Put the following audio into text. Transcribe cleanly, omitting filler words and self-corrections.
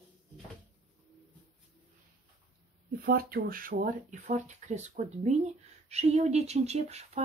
E foarte ușor, e foarte crescut bine și eu deci încep și fac.